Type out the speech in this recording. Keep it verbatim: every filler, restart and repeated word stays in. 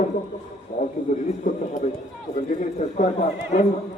বল কিন্তু রিলিজ করতে হবে। ওখানে দেখে নিচ্ছেন স্কোয়ার পাস।